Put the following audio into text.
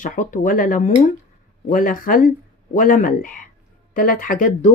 مش هحط ولا ليمون ولا خل ولا ملح، 3 حاجات دول.